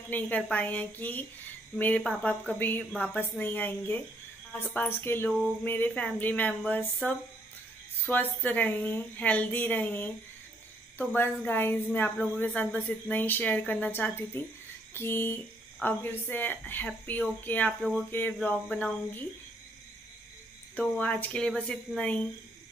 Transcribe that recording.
नहीं कर पाए हैं कि मेरे पापा अब कभी वापस नहीं आएंगे। आसपास के लोग, मेरे फैमिली मेम्बर्स सब स्वस्थ रहें, हेल्दी रहें। तो बस गाइज, मैं आप लोगों के साथ बस इतना ही शेयर करना चाहती थी कि अब फिर से हैप्पी होके आप लोगों के व्लॉग बनाऊंगी। तो आज के लिए बस इतना ही।